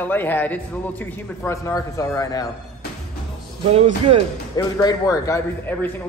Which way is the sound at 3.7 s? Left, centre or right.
Centre.